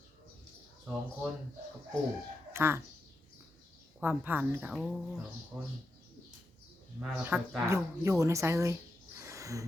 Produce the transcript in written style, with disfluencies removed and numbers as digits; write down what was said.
สองคนกับปู่ ฮะความพันก็โอ้ สองคน มาแล้ว ฮัก ไปตาก อยู่ในไสเอ้ย อยู่